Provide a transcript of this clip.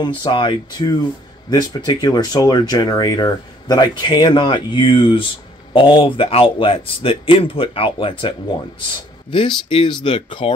Downside to this particular solar generator that I cannot use all of the outlets, the input outlets at once. This is the